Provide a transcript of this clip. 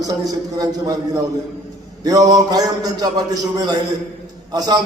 माणसांनी शेतकऱ्यांचे मार्गी लावले. देवाभाऊ कायम त्यांच्या पाठीशी उभे राहिले. असा.